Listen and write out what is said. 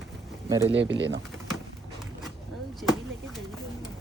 मेरे लिए भी लेना.